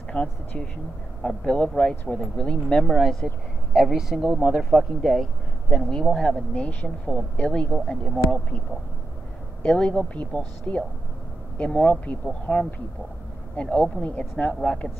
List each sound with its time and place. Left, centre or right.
0.1 s speech: centre
1.4 s speech: centre
2.8 s speech: centre
3.7 s speech: centre
4.3 s speech: right
4.6 s speech: centre
6.5 s speech: left
9.6 s speech: centre